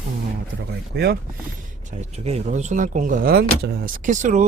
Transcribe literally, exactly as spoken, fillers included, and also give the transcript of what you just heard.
어, 들어가 있고요. 자, 이쪽에 이런 수납 공간, 자, 스키스루.